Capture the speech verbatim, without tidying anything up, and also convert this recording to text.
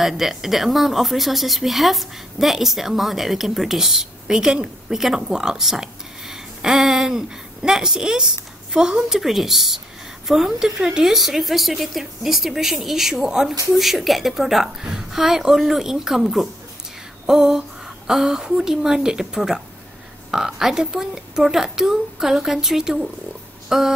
The the amount of resources we have, that is the amount that we can produce. We can we cannot go outside. And next is for whom to produce. For whom to produce refers to the distribution issue on who should get the product, high or low income group, or uh, who demanded the product. Uh, adapun produk tu kalau country tu uh,